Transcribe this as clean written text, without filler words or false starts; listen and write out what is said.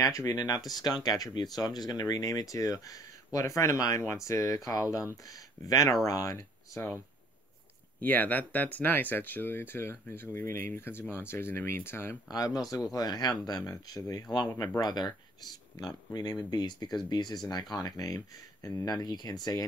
Attribute and not the skunk attribute, so I'm just going to rename it to what a friend of mine wants to call them, Veneron. So, yeah, that's nice, actually, to basically rename because monsters in the meantime. I mostly will play and handle them, actually, along with my brother. Just not renaming Beast, because Beast is an iconic name, and none of you can say